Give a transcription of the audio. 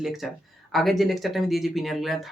Lecture, আগের যে লেকচারটা আমি দিয়েছি পিনিয়াল গ্ল্যান্ড।